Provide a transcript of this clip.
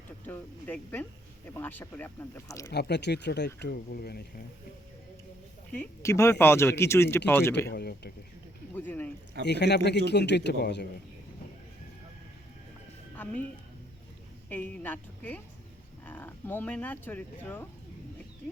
নাটকটা দেখবেন এবং আশা করি আপনাদের ভালো লাগবে। আপনার চরিত্রটা একটু বলবেন এখানে। কি? কিভাবে পাওয়া যাবে, কি চরিত্রে পাওয়া যাবে? পাওয়া যাবে আপনাকে? বুঝি নাই। এখানে আপনাকে কোন চরিত্রে পাওয়া যাবে? আমি এই নাটকে মোমেনা চরিত্র একটি।